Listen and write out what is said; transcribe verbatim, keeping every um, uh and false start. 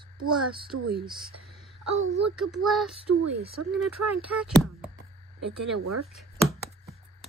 Blastoise. Oh, look, a Blastoise. I'm gonna try and catch him. It didn't work.